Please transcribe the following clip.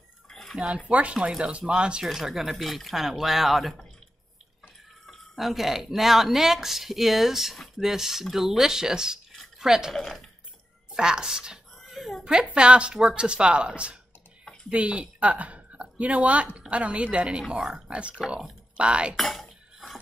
Now, unfortunately, those monsters are going to be kind of loud. Okay, now next is this delicious PrintFast. Print Fast works as follows. You know what? I don't need that anymore. That's cool. Bye.